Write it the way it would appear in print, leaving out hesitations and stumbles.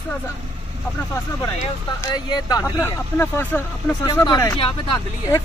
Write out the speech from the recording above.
अपना फासला बढ़ाएं। ये धांधली है। अपना फासला बढ़ाएं। यहाँ पे धांधली है। एक।